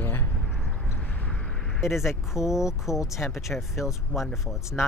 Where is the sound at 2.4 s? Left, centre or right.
Centre.